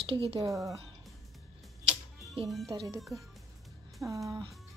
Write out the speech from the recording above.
ಇದು ಏನಂತಾರೆ ಇದಕ್ಕೆ?